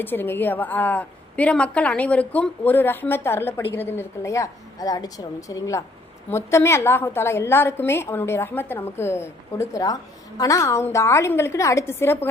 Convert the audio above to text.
அடிச்சிருங்க. பிற மக்கள் அனைவருக்கும் ஒரு ரஹ்மத் அருளப்படுகிறதுன்னு இருக்கு இல்லையா, அதை அடிச்சிடணும். சரிங்களா? மொத்தமே அல்லாஹ் தாலா எல்லாருக்குமே அவனுடைய ரஹ்மத்தை நமக்கு கொடுக்குறான். ஆனால் அவங்க ஆலிம்களுக்குன்னு அடுத்து சிறப்புகள்.